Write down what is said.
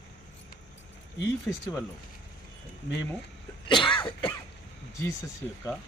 ఈ ఫెస్టివల్లో మేము జీసస్ యొక్క.